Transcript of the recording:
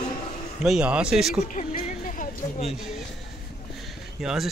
मैं यहाँ से इसको ठंडे ठंडे हाथ लगवा दिए। यहाँ से।